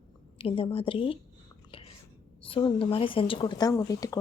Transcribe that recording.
இந்த மாதிரி. ஸோ இந்த மாதிரி செஞ்சு கொடுத்தா உங்கள் வீட்டு.